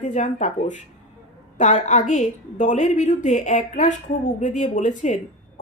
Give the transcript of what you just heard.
যান তাপস। তার আগে দলের বিরুদ্ধে একরাশ ক্ষোভ উগরে দিয়ে বলেছেন।